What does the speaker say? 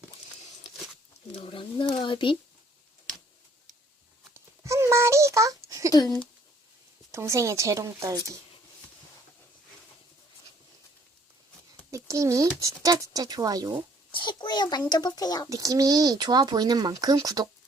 노랑나비. 한 마리가. 뜬. 동생의 재롱 떨기. 느낌이 진짜 진짜 좋아요. 최고예요. 만져보세요. 느낌이 좋아 보이는 만큼 구독.